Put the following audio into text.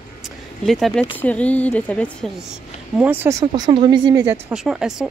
Les tablettes Ferry, les tablettes Ferry. Moins 60% de remise immédiate. Franchement, elles sont